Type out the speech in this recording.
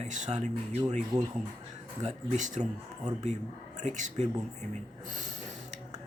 Salemi Yuri Golhum Gat Bistrum Orbi Rex Verbum. Amen.